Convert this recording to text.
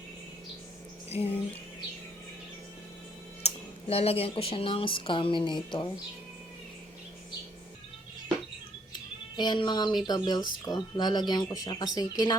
Ayan. Lalagyan ko siya ng Scarminator. Ayan mga Mipa bells ko. Lalagyan ko siya kasi.